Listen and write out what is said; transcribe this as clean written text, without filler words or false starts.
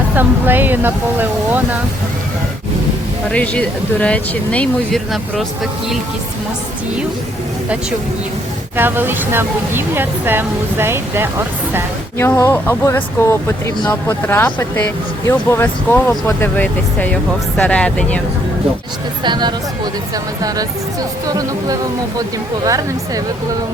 Асамблею Наполеона. В Парижі, до речі, неймовірна просто кількість мостів та човнів. Ця велична будівля – це музей де Орсе. В нього обов'язково потрібно потрапити і обов'язково подивитися його всередині. Бачите, Сена розходиться. Ми зараз в цю сторону пливемо, потім повернемося і випливемо.